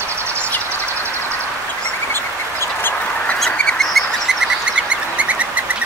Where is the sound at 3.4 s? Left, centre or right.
Centre.